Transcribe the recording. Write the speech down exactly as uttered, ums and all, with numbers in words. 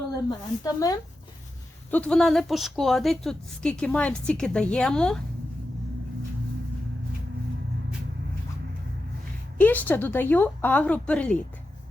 Елементами. Тут вона не пошкодить, тут скільки маємо, стільки даємо. І ще додаю агроперліт.